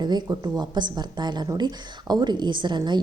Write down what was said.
ಒಡವೆ ಕೊಟ್ಟು ವಾಪಸ್ ಬರ್ತಾ ಇಲ್ಲ ನೋಡಿ, ಅವ್ರ ಹೆಸರನ್ನು.